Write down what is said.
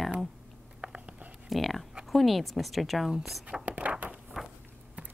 Yeah, who needs Mr. Jones?